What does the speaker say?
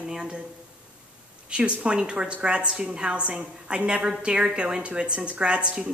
Demanded. She was pointing towards grad student housing. I never dared go into it since grad student